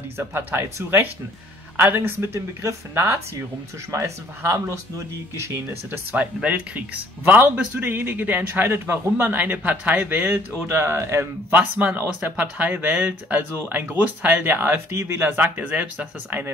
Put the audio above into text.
Dieser Partei zu Rechten. Allerdings mit dem Begriff Nazi rumzuschmeißen, verharmlost nur die Geschehnisse des Zweiten Weltkriegs. Warum bist du derjenige, der entscheidet, warum man eine Partei wählt oder was man aus der Partei wählt? Also ein Großteil der AfD-Wähler sagt ja selbst, dass das eine